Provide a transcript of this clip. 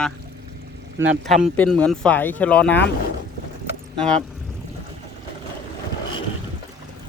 นะ ทำเป็นเหมือนฝายชะลอน้ำนะครับ